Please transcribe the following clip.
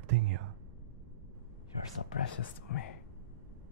You. You're so precious to me.